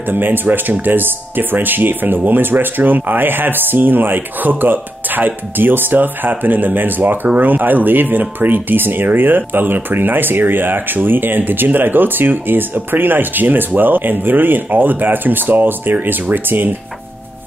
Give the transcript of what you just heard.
The men's restroom does differentiate from the women's restroom. I have seen like hookup type deal stuff happen in the men's locker room. I live in a pretty decent area. I live in a pretty nice area actually. And the gym that I go to is a pretty nice gym as well. And literally in all the bathroom stalls, there is written